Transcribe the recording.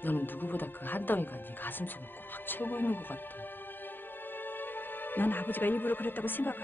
너는 누구보다 그 한 덩이가 네 가슴속을 꽉 채우고 있는 것 같아. 난 아버지가 일부러 그랬다고 생각.